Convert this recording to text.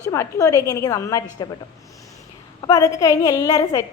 പക്ഷെ മറ്റുള്ളവരെയൊക്കെ എനിക്ക് നന്നായിട്ട് ഇഷ്ടപ്പെട്ടു. അപ്പോൾ അതൊക്കെ കഴിഞ്ഞ് എല്ലാവരും സെറ്റ്.